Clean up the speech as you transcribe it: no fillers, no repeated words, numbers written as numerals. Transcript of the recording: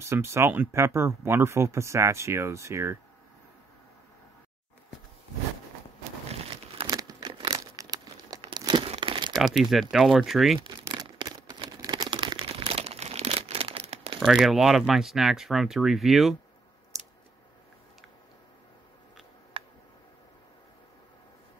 Some salt and pepper, wonderful pistachios here. Got these at Dollar Tree, where I get a lot of my snacks from to review.